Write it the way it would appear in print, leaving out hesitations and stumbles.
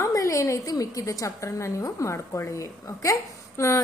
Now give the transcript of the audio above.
ಆಮೇಲೆ ಏನೈತಿ, ಮಿಕ್ಕಿದ ಚಾಪ್ಟರ್ನ ನೀವು ಮಾಡ್ಕೊಳ್ಳಿ. ಓಕೆ.